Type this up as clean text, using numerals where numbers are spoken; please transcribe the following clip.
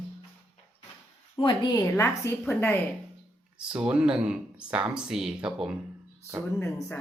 งวดนี้หลักสิบเพิ่นได้ 0134ครับผม ครับ 013